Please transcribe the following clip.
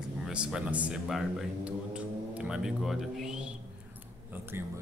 Vamos ver se vai nascer barba e tudo. Tem mais bigode. Aqui.